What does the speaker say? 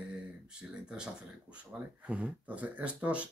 Si le interesa hacer el curso, ¿vale? Entonces, estos